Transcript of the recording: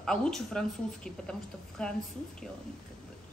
А лучше французский, потому что французский, он как бы.